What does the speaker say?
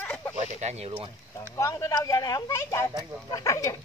Quá trời cá nhiều luôn rồi. Con tôi đâu giờ này không thấy trời.